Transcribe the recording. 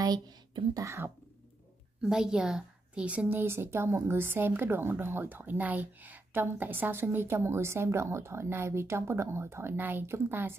Chúng ta học. Bây giờ thì Sunny sẽ cho mọi người xem cái đoạn hội thoại này. Tại sao Sunny cho mọi người xem đoạn hội thoại này? Vì trong cái đoạn hội thoại này chúng ta sẽ